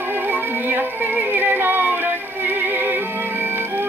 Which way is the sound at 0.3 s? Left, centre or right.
Right.